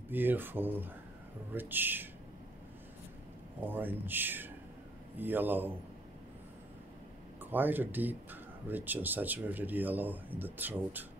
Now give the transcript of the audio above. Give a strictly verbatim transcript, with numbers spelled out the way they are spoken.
Beautiful, rich orange, yellow, quite a deep, rich and saturated yellow in the throat.